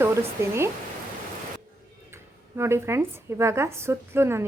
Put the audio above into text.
ತೋರಿಸ್ತೀನಿ. ನೋಡಿ ಫ್ರೆಂಡ್ಸ್, ಇವಾಗ ಸುತ್ತಲೂ ನಾನು.